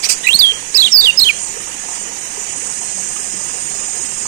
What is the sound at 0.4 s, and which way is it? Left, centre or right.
Bird, centre.